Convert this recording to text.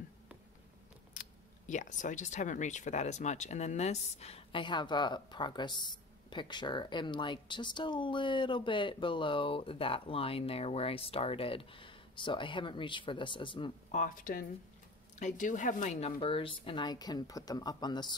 Yeah, so I just haven't reached for that as much. And then this, I have a progress picture and like just a little bit below that line there where I started. So I haven't reached for this as often. I do have my numbers and I can put them up on the